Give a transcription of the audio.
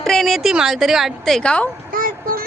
Train येते मला तरी वाटतंय का हो?